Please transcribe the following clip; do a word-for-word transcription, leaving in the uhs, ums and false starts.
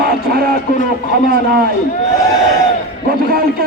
ছাড়া কোনো ক্ষমা নাই। গতকালকে।